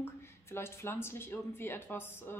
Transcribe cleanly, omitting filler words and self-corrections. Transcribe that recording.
Vielleicht pflanzlich irgendwie etwas.